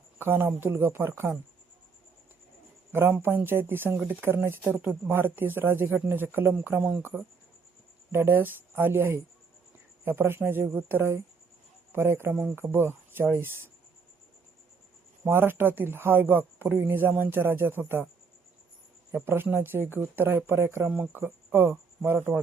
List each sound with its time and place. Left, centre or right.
0.2 s speech: right
2.9 s speech: right
15.2 s speech: right
19.1 s speech: right
20.8 s speech: centre